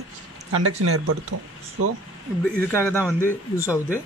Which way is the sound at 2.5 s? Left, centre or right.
Centre.